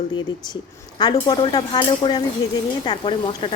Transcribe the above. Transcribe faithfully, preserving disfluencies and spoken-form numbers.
দিয়ে দিচ্ছি। আলু পটলটা ভালো করে আমি ভেজে নিয়ে তারপরে মশলাটা।